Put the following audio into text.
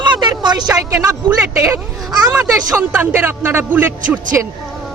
আমাদের পয়সায় কেনা বুলেটে আমাদের সন্তানদের আপনারা বুলেট ছুটছেন।